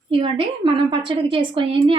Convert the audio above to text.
ఇవ్వండి, మనం పచ్చడికి చేసుకుని ఎన్ని.